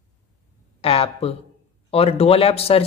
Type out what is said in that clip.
App. और dual app search.